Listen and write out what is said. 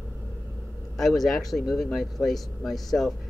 I was actually moving my place myself.